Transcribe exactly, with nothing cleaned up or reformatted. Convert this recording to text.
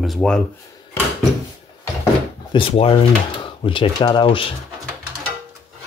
As well. This wiring, we'll take that out.